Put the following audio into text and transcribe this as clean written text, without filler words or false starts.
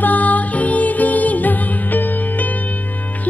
I wino.